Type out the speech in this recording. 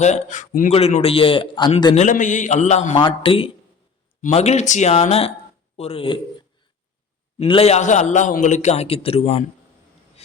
உங்களினுடைய அந்த நிலைமையை அல்லாஹ் மாற்றி மகிழ்ச்சியான ஒரு நிலையாக அல்லாஹ் உங்களுக்கு ஆக்கி தருவான்.